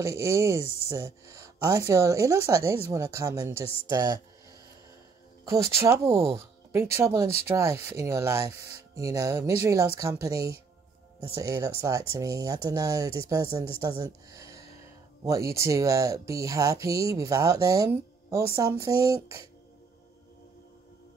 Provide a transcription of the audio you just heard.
It is. I feel it looks like they just want to come and just cause trouble, bring trouble and strife in your life. You know, misery loves company. That's what it looks like to me. I don't know. This person just doesn't want you to be happy without them or something.